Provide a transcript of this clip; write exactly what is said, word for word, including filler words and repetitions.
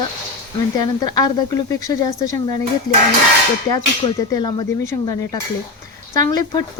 आणि त्यानंतर अर्धा किलोपेक्षा जास्त शेंगदाणे घेतले आणि त्याच उकळत्या तेलामध्ये मी शेंगदाणे टाकले. चांगले फटफट.